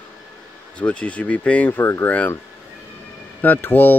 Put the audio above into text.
Is what you should be paying for a gram. Not 12.